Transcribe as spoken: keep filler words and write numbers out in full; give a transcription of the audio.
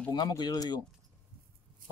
Pongamos que yo le digo,